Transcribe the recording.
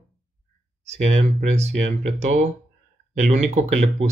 Siempre, siempre todo. El único que le puse